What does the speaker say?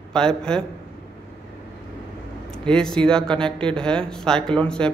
Pipe है, ये सीधा कनेक्टेड है साइक्लोन से।